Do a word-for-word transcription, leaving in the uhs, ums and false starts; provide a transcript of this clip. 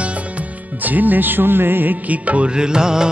জেনে শুনে কি করলাম।